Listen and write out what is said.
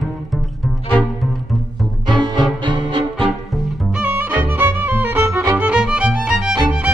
(no speech)